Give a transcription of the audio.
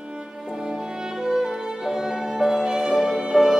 (no speech)